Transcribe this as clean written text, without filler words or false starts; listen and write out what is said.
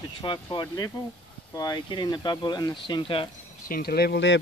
The tripod level by getting the bubble in the center level there.